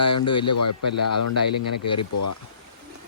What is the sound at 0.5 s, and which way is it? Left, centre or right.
Speech, left.